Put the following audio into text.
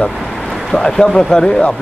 तर अशा प्रकारे.